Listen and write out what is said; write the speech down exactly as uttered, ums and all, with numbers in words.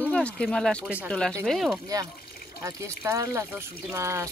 Qué mal aspecto Pues las veo. Ya, aquí están las dos últimas.